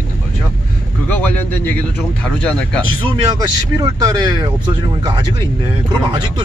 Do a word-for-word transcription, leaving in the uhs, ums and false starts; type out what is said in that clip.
있는 거죠. 그거 관련된 얘기도 조금 다루지 않을까. 지소미아가 십일월 달에 없어지는 거니까 아직은 있네. 그럼 그럼요. 아직도.